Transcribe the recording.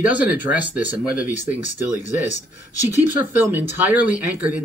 Doesn't address this and whether these things still exist. She keeps her film entirely anchored in